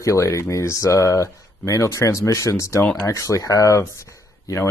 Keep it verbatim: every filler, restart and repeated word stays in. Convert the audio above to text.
These uh, manual transmissions don't actually have, you know,